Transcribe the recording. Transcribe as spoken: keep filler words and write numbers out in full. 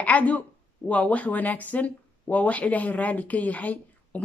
Ducadu waa wax wanaagsan, waa wax Ilaahay raalli ka yahay.